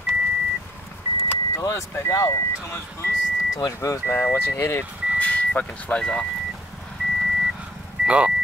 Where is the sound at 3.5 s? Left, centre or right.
Left.